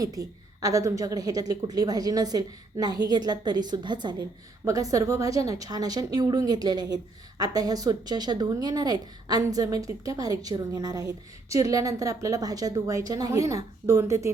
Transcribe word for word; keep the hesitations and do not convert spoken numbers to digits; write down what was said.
मेथी. आता तुमच्याकडे ह्याच्यातली कुठली भाजी नसेल, नाही घेतलात तरीसुद्धा चालेल. बघा, सर्व भाज्या ना छान अशा निवडून घेतलेल्या आहेत. आता ह्या स्वच्छ अशा धुवून घेणार आहेत आणि जमेल तितक्या बारीक चिरून घेणार आहेत. चिरल्यानंतर आपल्याला भाज्या धुवायच्या नाही ना, दोन ते तीन.